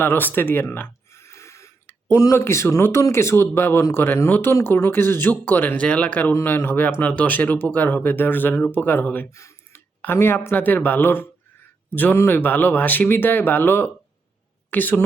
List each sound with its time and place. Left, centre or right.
0.0 s a sound: left
2.1 s speech: left
9.3 s speech: left
9.7 s a woman's voice: left